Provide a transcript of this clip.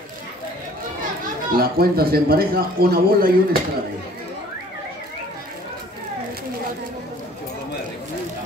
La cuenta se empareja, una bola y un strike.